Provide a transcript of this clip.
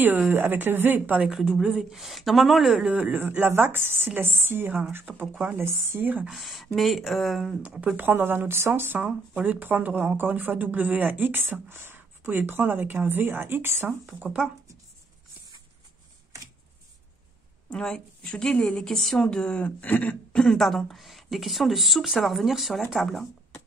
Avec le V, pas avec le W. Normalement, la vax, c'est de la cire. Hein. Je ne sais pas pourquoi, la cire. Mais on peut le prendre dans un autre sens. Hein. Au lieu de prendre encore une fois WAX, vous pouvez le prendre avec un VAX, hein, pourquoi pas. Ouais, je vous dis, les questions de... Pardon. Les questions de soupe, ça va revenir sur la table. Hein.